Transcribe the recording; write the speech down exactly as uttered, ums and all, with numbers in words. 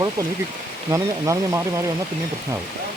കുഴപ്പമില്ല. എനിക്ക് നനഞ്ഞ നനഞ്ഞ് മാറി മാറി വന്നാൽ പിന്നെയും പ്രശ്നമാകും.